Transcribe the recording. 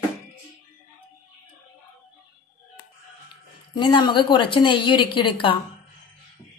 ഇനി നമുക്ക് കുറച്ച് നെയ്യ് ഉരുക്കിയെടുക്കാം.